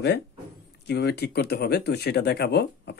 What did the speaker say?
কিভাবে ঠিক করতে হবে তো সেটা দেখাবো।